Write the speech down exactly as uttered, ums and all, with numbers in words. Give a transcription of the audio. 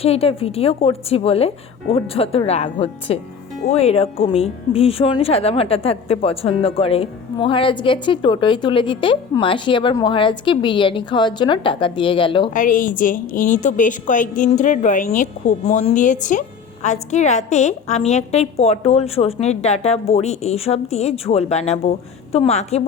সেইটা ভিডিও করছি বলে ওর যত রাগ হচ্ছে। ও এরকমই ভীষণ সাদামাটা থাকতে পছন্দ করে। মহারাজ গেছে টোটোয় তুলে দিতে, মাসি আবার মহারাজকে বিরিয়ানি খাওয়ার জন্য টাকা দিয়ে গেল। আর এই যে ইনি তো বেশ কয়েকদিন ধরে ড্রয়িংয়ে খুব মন দিয়েছে। আজকে রাতে আমি একটাই পটল, সজনের ডাঁটা, বড়ি এইসব দিয়ে ঝোল বানাবো। তো মাকে।